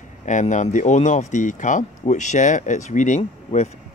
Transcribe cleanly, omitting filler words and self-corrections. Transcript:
And the owner of the car would share its reading with